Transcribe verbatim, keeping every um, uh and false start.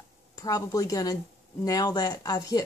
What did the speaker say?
Probably gonna, now that I've hit